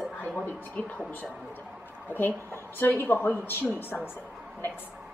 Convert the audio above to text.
係我哋自己套上去嘅啫。OK，所以呢個可以超越生死。Next。